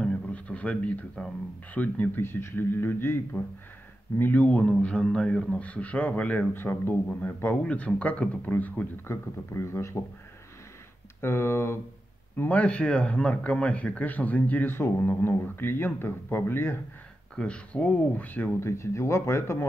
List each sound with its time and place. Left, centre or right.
0.0 s music: centre
1.7 s a man's voice: left
7.6 s a man's voice: centre
9.0 s speech: left
11.1 s speech: left
12.4 s a man's voice: left
17.4 s a man's voice: centre
18.6 s speech: left